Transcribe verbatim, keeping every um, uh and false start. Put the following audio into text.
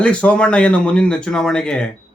ಅಲ್ಲಿಗೆ ಸೋಮಣ್ಣ ಏನು ಮುಂದಿನ ಚುನಾವಣೆಗೆ.